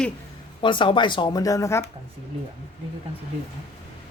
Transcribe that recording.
วันเสาร์บ่าย 2เหมือนเดิมนะครับ กันสีเหลือง นี่คือกันสีเหลือง